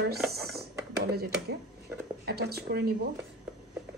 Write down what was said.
বলে যেটাকে, অ্যাটাচ করে নিব।